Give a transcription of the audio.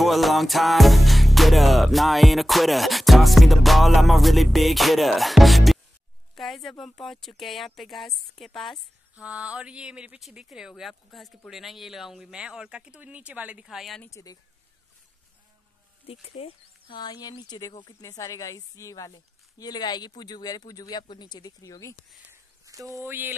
For a long time, get up, nah, I ain't a quitter. Toss me the ball, I'm a really big hitter. Guys अब हम पहुंच चुके हैं यहाँ पे घास के पास। हाँ, और ये मेरे पीछे दिख रहे होगे आपको घास के पुड़े ना, ये लगाऊंगी मैं। और काकी तू नीचे वाले दिखा, यहाँ नीचे देख, दिख रहे? हाँ ये नीचे देखो कितने सारे गाइस, ये वाले ये लगाएगी पूजू वगैरह, पूजू भी आपको नीचे दिख रही होगी। तो ये।